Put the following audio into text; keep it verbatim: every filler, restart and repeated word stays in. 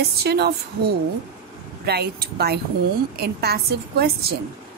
Question of who, write by whom in passive question.